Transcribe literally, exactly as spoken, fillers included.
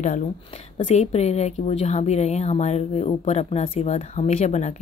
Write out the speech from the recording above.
डालूँ। बस यही प्रेयर है कि वो जहाँ भी रहें हमारे ऊपर अपना आशीर्वाद हमेशा बना के।